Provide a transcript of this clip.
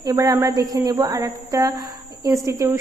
এবার আমরা দেখে নেব আর একটা ইনস্টিটিউশন।